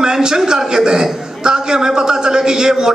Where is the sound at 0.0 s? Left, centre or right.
Right.